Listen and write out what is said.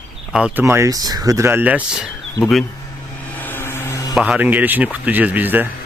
6 Mayıs Hıdrellez. Bugün baharın gelişini kutlayacağız biz de.